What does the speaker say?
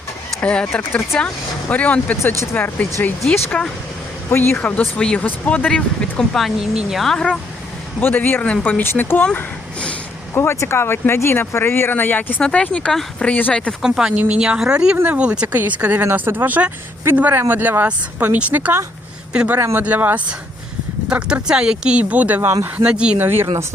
Тракторця Оріон 504 JD поїхав до своїх господарів від компанії Міні-Агро. Буде вірним помічником. Кого цікавить надійна, перевірена, якісна техніка, приїжджайте в компанію Міні-Агро Рівне, вулиця Київська, 92Ж. Підберемо для вас помічника, підберемо для вас тракторця, який буде вам надійно, вірно.